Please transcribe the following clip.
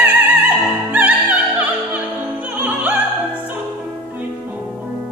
No, no, no, no, no, non sono.